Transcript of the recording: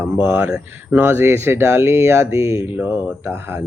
নজিস dahlia দিল তাহা।